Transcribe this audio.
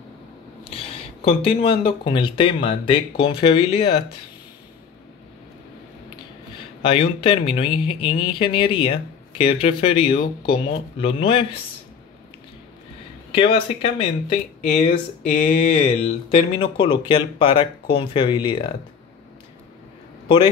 Continuando con el tema de confiabilidad, hay un término en ingeniería que es referido como los nueves, que básicamente es el término coloquial para confiabilidad. Por